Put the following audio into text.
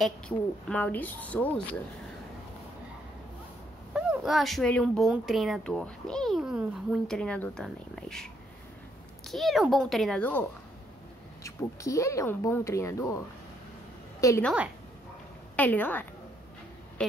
É que o Maurício Souza, eu não acho ele um bom treinador, nem um ruim treinador também, mas que ele é um bom treinador, tipo, que ele é um bom treinador, ele não é. Ele não é.